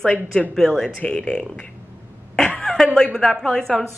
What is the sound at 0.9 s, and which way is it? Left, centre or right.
Speech, centre.